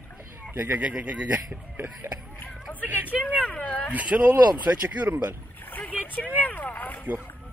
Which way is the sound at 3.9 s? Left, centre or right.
Right.